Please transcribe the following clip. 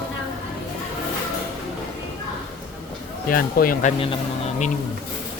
Yan po yung kanilang mga menu.